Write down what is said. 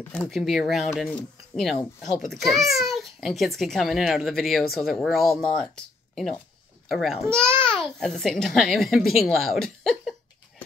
Who can be around and, you know, help with the kids. And kids can come in and out of the video so that we're all not, you know, around at the same time and being loud.